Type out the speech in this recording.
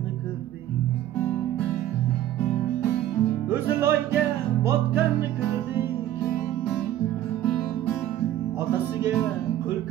Ko'rdik. O'zi loyga botganni ko'rdik. Otasiga qo'l.